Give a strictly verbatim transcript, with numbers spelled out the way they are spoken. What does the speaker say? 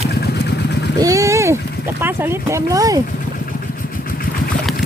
อีจะปลาสลิดเต็มเลย